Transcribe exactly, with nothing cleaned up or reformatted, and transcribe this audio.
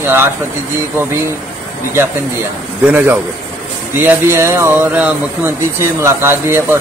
राष्ट्रपति जी को भी विज्ञापन दिया। देने जाओगे? दिया भी है और मुख्यमंत्री से मुलाकात भी है। पर।